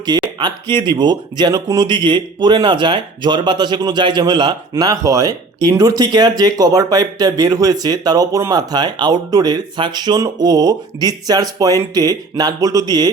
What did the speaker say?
আটকিয়ে দিব, যেন কোনো দিকে পড়ে না যায়, ঝড় বাতাসে কোনো যায় ঝামেলা না হয়। ইনডোর থেকে যে কভার পাইপটা বের হয়েছে তার অপর মাথায় আউটডোরের সাকশন ও ডিসচার্জ পয়েন্টে নাটবল্টু দিয়ে।